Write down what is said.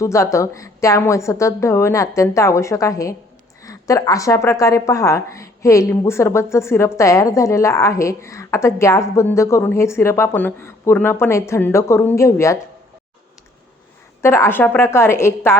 जातं, त्यामुळे सतत ढवळणे अत्यंत आवश्यक आहे. तर अशा प्रकारे पहा, हे लिंबू सरबतचं सिरप तयार झालेलं आहे. आता गॅस बंद करून हे सिरप आपण पूर्णपणे थंड करून घेऊयात. तर अशा प्रकारे एक तास.